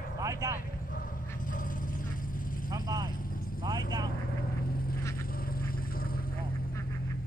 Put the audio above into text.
Lie down. Come by. Lie down. Walk.